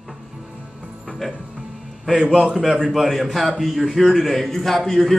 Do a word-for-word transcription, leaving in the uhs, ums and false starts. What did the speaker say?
Hey, welcome everybody. I'm happy you're here today. Are you happy you're here?